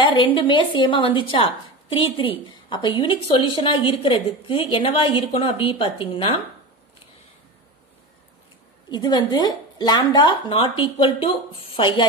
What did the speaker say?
ரெண்டுமே சேமா வந்துச்சா? 3 3. அப்ப யூனிக் சொல்யூஷனா இருக்கிறதுக்கு என்னவா இருக்கணும் அப்படின்னு பாத்தீங்கன்னா, இது வந்து lambda not equal to 5.